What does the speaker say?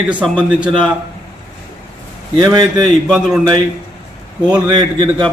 సంబంధించిన ఏవైతే ఇబ్బందులు ఉన్నాయి, కోల్ రేట్ కనుక.